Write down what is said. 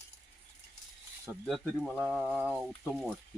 सध्या तरी मला उत्तम वाटते.